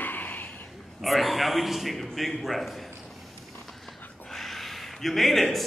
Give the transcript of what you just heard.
All right, now we just take a big breath. You made it!